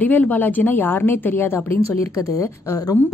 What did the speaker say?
வடிவேல் பாலாஜினா யாருன்னே தெரியாது அப்படின்னு சொல்லியிருக்கிறது ரொம்ப.